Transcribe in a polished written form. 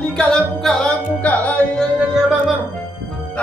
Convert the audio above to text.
Kak, lampu kak, lampu kak. Ya, bang, bang.